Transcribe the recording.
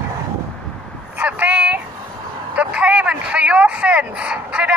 To be the payment for your sins today.